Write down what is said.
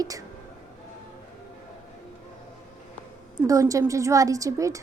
2 चमचे ज्वारीचे पीठ.